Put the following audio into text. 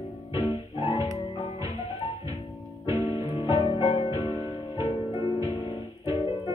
(no speech)